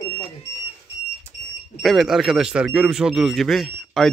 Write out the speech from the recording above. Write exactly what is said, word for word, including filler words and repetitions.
Evet arkadaşlar, görmüş olduğunuz gibi.